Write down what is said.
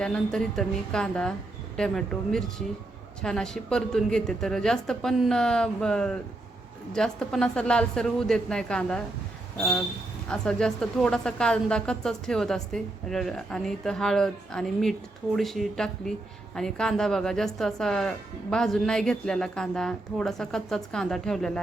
त्यानंतर इथं मी कांदा, टमॅटो, मिरची छान अशी परतून घेते. तर जास्त पण असा लालसर होऊ देत नाही कांदा, असा जास्त थोडासा कांदा कच्चाच ठेवत असते. आणि इथं हळद आणि मीठ थोडीशी टाकली आणि कांदा बघा जास्त असा भाजून नाही घेतलेला कांदा, थोडासा कच्चाच कांदा ठेवलेला.